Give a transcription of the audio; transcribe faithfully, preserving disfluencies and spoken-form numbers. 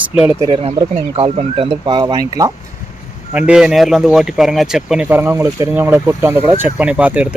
டிஸ்பிளேல தெரியிற நம்பருக்கு நீங்கள் கால் பண்ணிட்டு வந்து பா வாங்கிக்கலாம். வண்டியை நேரில் வந்து ஓட்டி பாருங்கள், செக் பண்ணி பாருங்கள். உங்களுக்கு தெரிஞ்சவங்களை கூப்பிட்டு வந்து கூட செக் பண்ணி பார்த்து எடுத்து.